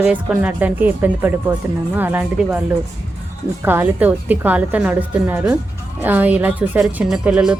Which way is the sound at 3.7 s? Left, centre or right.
Centre.